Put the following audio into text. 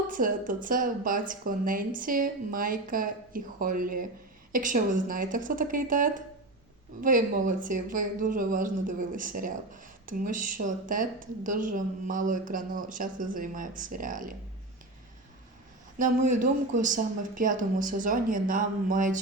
Це, то це батько Ненсі, Майка і Холлі. Якщо ви знаєте, хто такий Тед, ви молодці, ви дуже уважно дивились серіал, тому що Тед дуже мало екранного часу займає в серіалі. На мою думку, саме в п'ятому сезоні нам мають